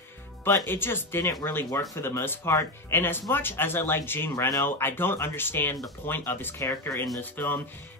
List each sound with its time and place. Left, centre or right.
0.4 s speech: left